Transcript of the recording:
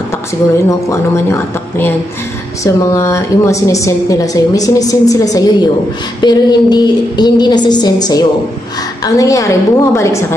Attack siguro yun, no? Kung ano man yung attack na yan. Sa mga, yung mga sinesend nila sa'yo. May sinesend sila sa'yo, yo. Pero hindi nasisend sa'yo. Ang nangyayari, bumabalik sa